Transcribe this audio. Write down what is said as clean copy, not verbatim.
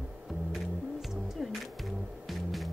Stop doing it.